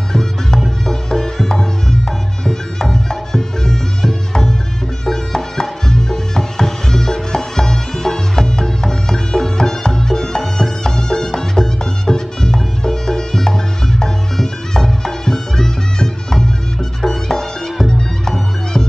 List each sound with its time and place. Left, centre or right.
0.1 s music: centre